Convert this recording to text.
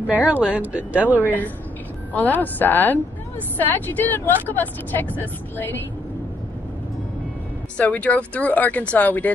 Maryland and Delaware. Well, that was sad. That was sad. You didn't welcome us to Texas, lady. So we drove through Arkansas. We did